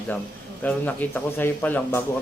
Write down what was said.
Madam. Pero nakita ko sa'yo pa lang bago ka.